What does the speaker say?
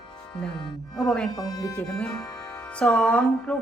หนึ่ง โอ้ บ่แม่นของดีเจน้ำเงิน สอง ลูก